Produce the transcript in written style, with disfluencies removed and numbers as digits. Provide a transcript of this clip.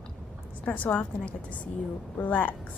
It's not so often I get to see you relax.